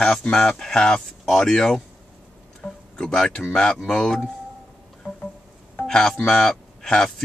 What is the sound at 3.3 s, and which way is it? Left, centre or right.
Speech, centre.